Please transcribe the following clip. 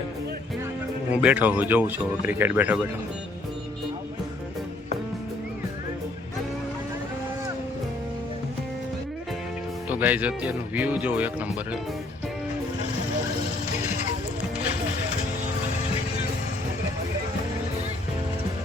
હું બેઠો હું જોઉં છું ક્રિકેટ બેઠો બેઠો. તો ગાઈઝ, અત્યારનું વ્યૂ જો, એક નંબર.